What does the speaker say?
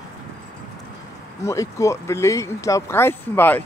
Muss ich kurz überlegen, ich glaube Reichenwald.